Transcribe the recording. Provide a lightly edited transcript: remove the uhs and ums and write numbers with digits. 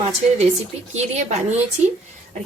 মাছের রেসিপি কী দিয়ে বানিয়েছি আর।